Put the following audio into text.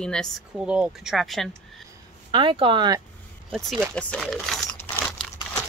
This cool little contraption. I got, let's see what this is.